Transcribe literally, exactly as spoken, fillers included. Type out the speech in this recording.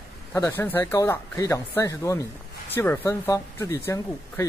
它的身材高大，可以长三十多米，气味芬芳，质地坚固，可以。